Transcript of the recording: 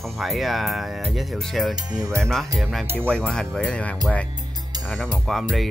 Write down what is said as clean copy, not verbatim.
Không phải giới thiệu sale nhiều về em nó, thì hôm nay em chỉ quay ngoại hình và giới thiệu hàng về. Đó một con âm ly.